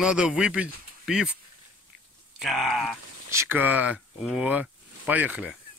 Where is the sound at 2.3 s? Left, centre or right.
Centre.